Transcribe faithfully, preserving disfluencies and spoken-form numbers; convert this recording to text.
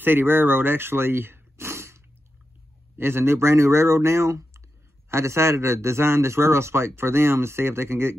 City Railroad actually is a new brand new railroad now. I decided to design this railroad spike for them and see if they can get